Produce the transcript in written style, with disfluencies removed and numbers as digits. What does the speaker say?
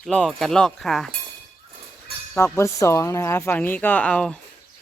ลอกกันลอกค่ะ ลอกเบอร์2นะคะ ฝั่งนี้ก็เอา